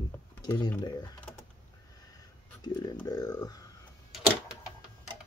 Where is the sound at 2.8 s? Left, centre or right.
Centre.